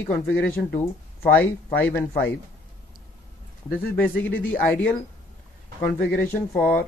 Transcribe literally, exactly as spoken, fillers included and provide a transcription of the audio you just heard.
Configuration to five, five and five. This is basically the ideal configuration for.